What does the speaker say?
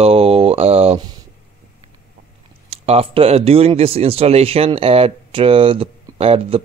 So during this installation at the